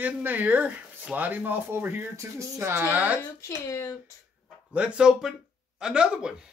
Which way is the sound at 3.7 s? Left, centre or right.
Left.